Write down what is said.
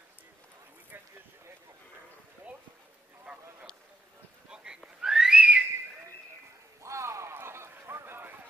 We can use the echo. Okay. Wow.